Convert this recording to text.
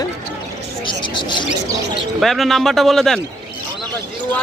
ভাই, আপনার নাম্বারটা বলে দেন।